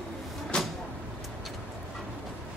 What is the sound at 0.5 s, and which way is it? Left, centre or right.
Vehicle, centre.